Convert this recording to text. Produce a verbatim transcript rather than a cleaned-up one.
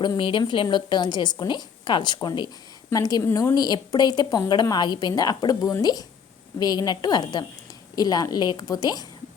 ఇప్పుడు medium ఫ్లేమ్లోకి turn చేసుకుని కాల్చుకోండి. మనకి నూనె ఎప్పుడైతే పొంగడం ఆగిపోయిందో అప్పుడు బూందీ వేగినట్టు అర్థం. ఇలా లేకపోతే.